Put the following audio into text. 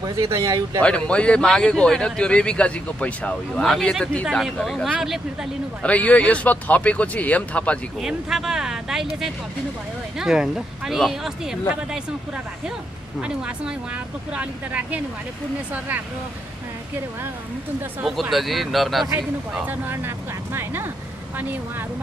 होइन, मैले मागेको होइन, त्यो रेबिकाजीको पैसा हो यो। हामीले त ती दान गरेका छौँ। उहाँहरूले फिर्ता लिनुभयो र यो यसमा थपेको चाहिँ हेम थापाजीको। हेम थापा दाइले चाहिँ थपिदिनु भयो होइन। अनि अस्ति हेम थापा दाइसँग कुरा भएको थियो, अनि उहाँसँग उहाँहरूको कुरा अलिकति राखेँ, अनि उहाँले पुण्य सर र हाम्रो के अरे उहाँ मुकुन्द सर मुकुन्दजी नरनाथ पठाइदिनु भएछ नरनाथको हातमा होइन। अनि उहाँहरू।